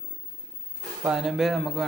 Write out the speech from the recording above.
അപ്പോൾ അതിനുമുമ്പേ നമുക്ക്.